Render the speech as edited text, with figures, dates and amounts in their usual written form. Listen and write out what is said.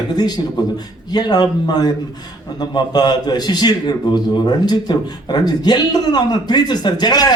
ಜಗದೀಶ್ ಇರ್ಬೋದು, ಎಲ್ಲ ನಮ್ಮ ಶಿಶಿರ್ ಇರ್ಬೋದು, ರಂಜಿತ್ ಎಲ್ಲರೂ ನಮ್ಮನ್ನು ಪ್ರೀತಿಸ್ತಾರೆ. ಜಗಳ.